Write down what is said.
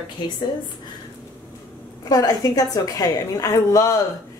Cases, but I think that's okay. I mean, I love